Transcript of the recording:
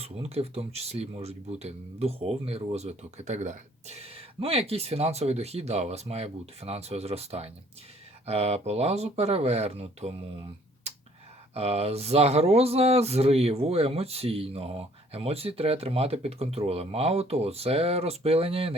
Стосунки в тому числі можуть бути, духовний розвиток і так далі. Ну, якийсь фінансовий дохід, да, у вас має бути, фінансове зростання. По лазу перевернутому. Загроза зриву емоційного. Емоції треба тримати під контролем. Мало того, це розпилення.